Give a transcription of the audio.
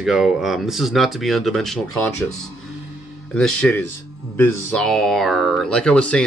Ago. This is not to be undimensional conscious. And this shit is bizarre. Like I was saying,